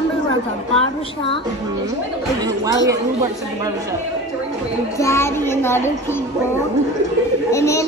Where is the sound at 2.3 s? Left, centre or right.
Centre.